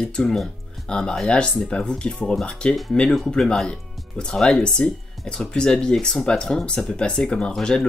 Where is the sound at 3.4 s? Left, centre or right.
Centre.